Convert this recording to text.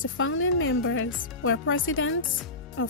The founding members were presidents of